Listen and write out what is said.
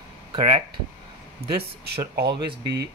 Correct? This should always be